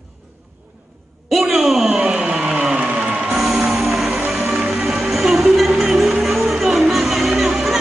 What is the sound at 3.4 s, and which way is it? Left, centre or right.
Music, centre.